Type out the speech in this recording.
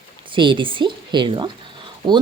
ಸೇರಿಸಿ ಹೇಳುವ.